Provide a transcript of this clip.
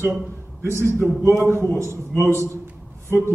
So this is the workhorse of most foot.